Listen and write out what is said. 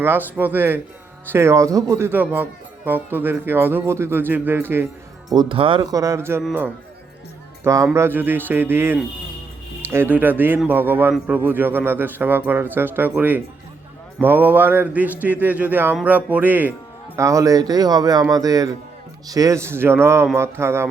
রাজপথে সেই অধপতিত ভক্তদেরকে, অধপতিত জীবদেরকে উদ্ধার করার জন্য। তো আমরা যদি সেই দিন, এই দুইটা দিন ভগবান প্রভু জগন্নাথের সেবা করার চেষ্টা করি, ভগবানের দৃষ্টিতে যদি আমরা পড়ি, তাহলে এটাই হবে আমাদের শেষ জনম, অর্থাৎ।